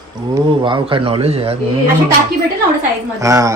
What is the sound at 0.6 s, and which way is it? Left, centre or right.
Speech, centre.